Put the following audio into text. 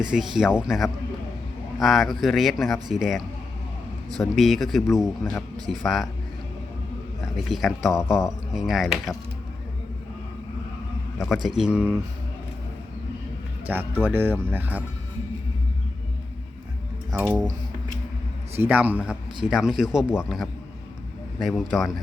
สีเขียวนะครับ R ก็คือ red นะครับ สีแดง ส่วน B ก็คือ blue นะครับ สีฟ้า วิธีการต่อก็ง่ายๆเลยครับ เราก็จะอิง จากตัวเดิมนะครับ เอา สีดำนะครับ สีดำนี่คือขั้วบวกนะครับ ในวงจร